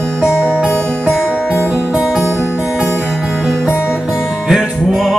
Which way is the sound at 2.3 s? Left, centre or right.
Left.